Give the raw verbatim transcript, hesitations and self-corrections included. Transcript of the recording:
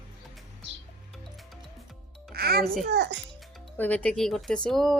ওই যে ওই বাড়িতে কি করতেছে ও।